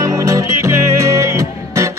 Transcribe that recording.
Amuñu liggéey.